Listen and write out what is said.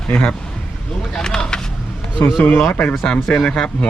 นี่ครับ ส่วนสูง 183 เซนนะครับหัว